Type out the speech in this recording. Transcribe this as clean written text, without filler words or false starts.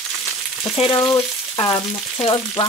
Potatoes,